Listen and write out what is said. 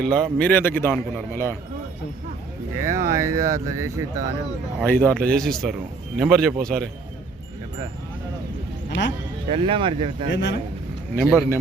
ఇలా మీరే ఎంతకి ఇద్దాం అనుకున్నారు మళ్ళా? ఏం 5 అట్లా చేసి ఇస్తామని. 5 అట్లా చేసి ఇస్తారు. నెంబర్ చెప్పు ఒకసారి. చెప్పురా. సెల్లే మరి చెప్తాను. నెంబర్.